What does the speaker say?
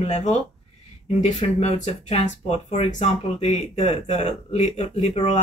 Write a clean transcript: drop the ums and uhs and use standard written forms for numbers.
Level in different modes of transport. For example, the liberal.